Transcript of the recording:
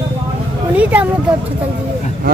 उन्हीं से हम लोग चल दिए।